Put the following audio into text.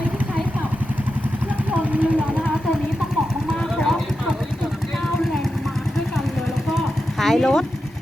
ที่ใช้กับ เครื่องยนต์เรือนะคะ ตัวนี้ต้องบอกมากๆเพราะว่า6.9แรงม้าด้วยกันเลย แล้วก็ ขายรถ